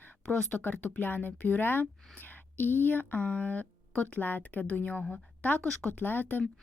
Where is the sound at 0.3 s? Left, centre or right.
Left.